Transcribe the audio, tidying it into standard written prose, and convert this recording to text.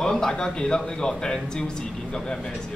我諗大家記得呢個掟蕉事件究竟係咩事？